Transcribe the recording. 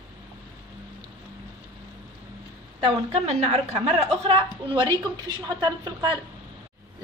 تو نكمل نعركها مرة أخرى ونوريكم كيفاش نحطها في القالب.